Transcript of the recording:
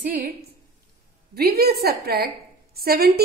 We will subtract 70.